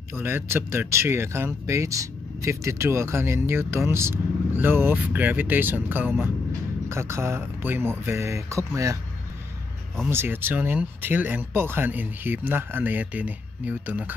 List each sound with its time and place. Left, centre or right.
0.1 s speech: right
6.9 s speech: right
10.0 s speech: right